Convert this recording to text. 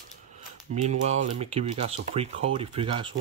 Meanwhile, let me give you guys a free code if you guys